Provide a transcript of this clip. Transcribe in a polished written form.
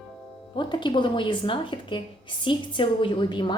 От такі були мої знахідки. Всіх цілую, обіймаю.